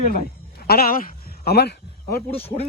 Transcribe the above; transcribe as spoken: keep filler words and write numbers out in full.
ভাই। আরে আমার আমার আমার পুরো শরীর।